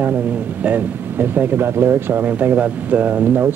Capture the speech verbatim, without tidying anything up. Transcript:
And, and, and think about lyrics, or I mean, think about the notes.